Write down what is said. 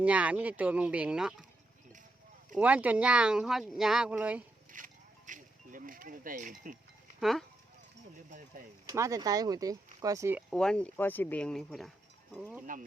หญ้ามีแต่ตัวเบ่งๆ เนาะ อ้วนจนย่างฮอดหญ้าพุ้นเลย เล็มมาแต่ไต ฮะ เล็มมาแต่ไต มาแต่ไตพุ้นติ ก็สิอ้วน ก็สิเบ่งนี่พุ้นน่ะ โอ้ กินน้ำ